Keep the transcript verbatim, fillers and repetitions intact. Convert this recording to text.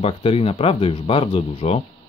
Bakterii naprawdę już bardzo dużo.